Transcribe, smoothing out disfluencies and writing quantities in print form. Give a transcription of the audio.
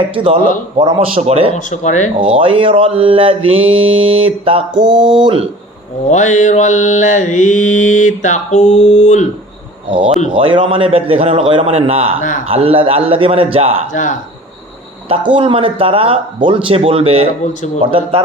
একটি দল পরামর্শ করে। পরামর্শ করে। গায়রাল্লাযী তাকুল। গায়রাল্লাযী তাকুল। গয়র মানে ব্যতীত, এখানে হলো গয়র মানে না, আল্লাযী মানে যা, যা। তাকুল মানে তারা বলছে বলবে, তারা বলছে বলবে। অর্থাৎ।